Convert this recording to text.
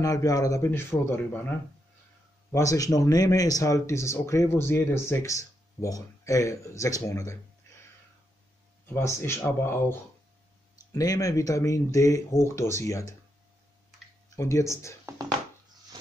Jahre, da bin ich froh darüber. Ne? Was ich noch nehme, ist halt dieses Ocrevus jede 6 Wochen, 6 Monate. Was ich aber auch nehme, Vitamin D hochdosiert. Und jetzt